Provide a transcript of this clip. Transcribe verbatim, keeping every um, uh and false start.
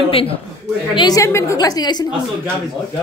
ए स्याम्पेनको glass निकाल्छ नि।